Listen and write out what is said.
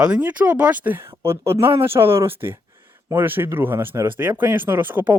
Але нічого, бачите, одна почала рости. Може, ще й друга почне рости. Я б, звісно, розкопав.